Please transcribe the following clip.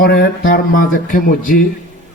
Pore tar ma jekke mojje,